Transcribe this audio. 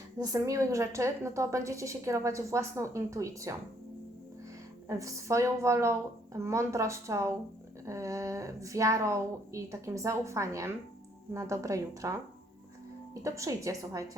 Z miłych rzeczy, no to będziecie się kierować własną intuicją, swoją wolą, mądrością, wiarą i takim zaufaniem na dobre jutro. I to przyjdzie, słuchajcie.